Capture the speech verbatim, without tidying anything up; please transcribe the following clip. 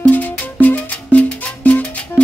(no speech)